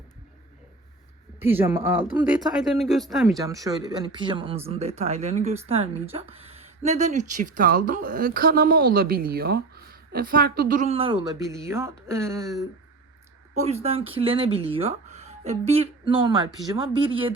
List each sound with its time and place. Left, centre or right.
1.4 s speech: centre
13.5 s a woman's voice: centre